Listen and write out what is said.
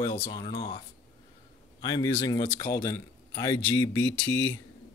Coils on and off. I am using what's called an IGBT.